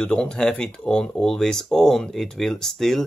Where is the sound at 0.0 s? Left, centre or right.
Centre.